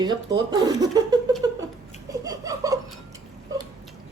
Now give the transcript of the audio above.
กับตด